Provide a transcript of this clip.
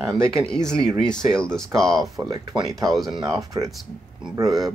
And they can easily resale this car for like 20,000 after it's